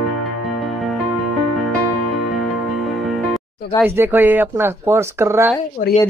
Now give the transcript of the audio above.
तो गाइस देखो ये अपना कोर्स कर रहा है और ये।